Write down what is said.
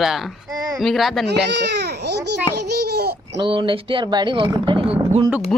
మీకు రాదని డ్యాన్స్. నువ్వు నెక్స్ట్ ఇయర్ బడి పోకుంటే నీకు గుండు.